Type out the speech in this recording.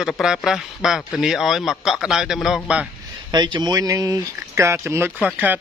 ទៅប្រើប្រាស់បាទធានាឲ្យមកកក់ក្ដៅតែម្ដងបាទហើយជាមួយនឹងការចំណុចខ្វះខាត។